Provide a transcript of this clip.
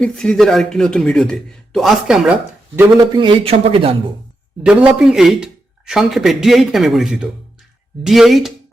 সিরিজের আরেকটি নতুন ভিডিওতে। তো আজকে আমরা ডেভেলপিং 8 সম্পর্কে জানবো। ডেভেলপিং 8 সংক্ষেপে D8 নামে পরিচিত। D8।